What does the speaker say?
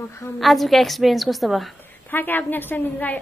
आजको एक्सपिरियन्स कस्तो भयो? थाके, अब नेक्स्ट टाइम।